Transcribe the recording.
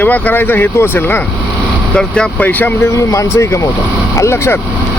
सेवा करायचा हेतू असेल ना, तर त्या पैशामध्ये तुम्ही माणसंही कमवता. आलं लक्षात?